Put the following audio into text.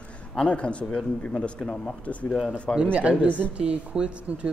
Anerkannt zu werden. Wie man das genau macht, ist wieder eine Frage des Nehmen wir an, wir Geldes. sind die coolsten Typen.